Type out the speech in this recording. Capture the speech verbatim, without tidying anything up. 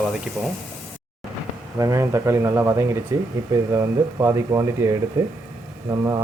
வதக்கிப்போம். வெங்காயம் தக்காளி நல்லா வதங்கிடுச்சு. இப்போ இதில் வந்து பாதி குவான்டிட்டியை எடுத்து நம்ம.